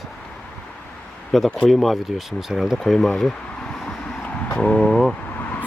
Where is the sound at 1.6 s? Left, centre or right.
Centre.